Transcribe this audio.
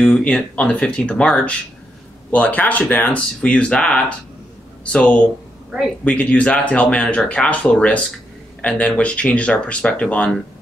On the 15th of March. Well, a cash advance, if we use that, so we could use that to help manage our cash flow risk, and then which changes our perspective on